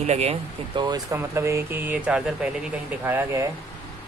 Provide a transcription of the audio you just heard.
लगे हैं, तो इसका मतलब ये है कि ये चार्जर पहले भी कहीं दिखाया गया है।